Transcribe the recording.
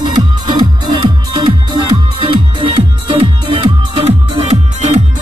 (no speech)